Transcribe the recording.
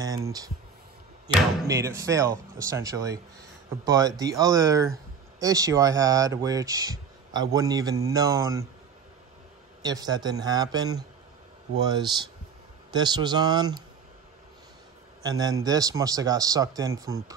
And, you know, made it fail essentially. But the other issue I had, which I wouldn't even known if that didn't happen, was this was on, and then this must have got sucked in from